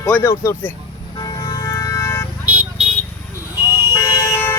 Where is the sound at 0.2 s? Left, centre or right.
Left.